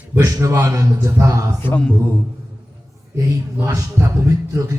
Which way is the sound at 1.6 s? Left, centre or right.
Left.